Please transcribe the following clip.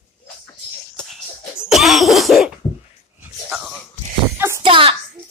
Stop.